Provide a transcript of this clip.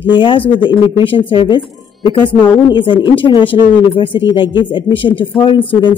Liaise with the immigration service because Maaun is an international university that gives admission to foreign students